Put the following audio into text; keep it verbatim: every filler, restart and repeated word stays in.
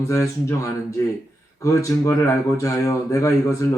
범사에 순종하는지 그 증거를 알고자 하여 내가 이것을.